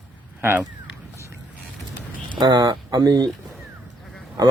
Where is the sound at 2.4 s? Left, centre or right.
Right.